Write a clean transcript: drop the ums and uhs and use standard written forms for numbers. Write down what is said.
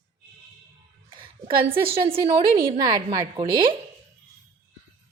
Consistency ನೋಡಿ ನೀರನ್ನ add ಮಾಡ್ಕೊಳ್ಳಿ.